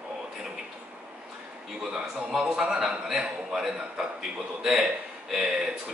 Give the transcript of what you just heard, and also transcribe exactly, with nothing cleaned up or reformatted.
手ぬぐいということなんですね。お孫さんがなんかね、お生まれになったっていうことで、えー、作